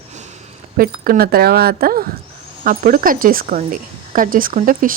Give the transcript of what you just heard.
పెట్టుకున్న తర్వాత అప్పుడు కట్ చేసుకోండి. కట్ చేసుకుంటే ఫిష్.